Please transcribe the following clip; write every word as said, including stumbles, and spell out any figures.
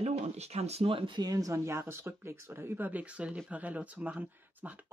Und ich kann es nur empfehlen, so ein Jahresrückblicks- oder Überblicks-Leporello zu machen. Es macht